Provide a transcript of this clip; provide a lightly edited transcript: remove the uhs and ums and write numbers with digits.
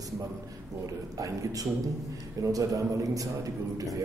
Man wurde eingezogen in unserer damaligen Zeit, die berühmte